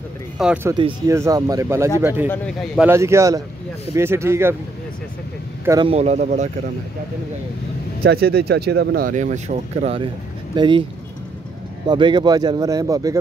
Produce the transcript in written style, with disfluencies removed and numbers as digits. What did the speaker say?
830। ये साहब हमारे बालाजी बैठे हैं। बालाजी, क्या हाल है? तबीयत से ठीक है? करम मौला का बड़ा करम है। चाचे का बना रहे हैं, मैं शौक करा रहे हैं। नहीं जी, बाबे के पास जानवर आए, बाबे का।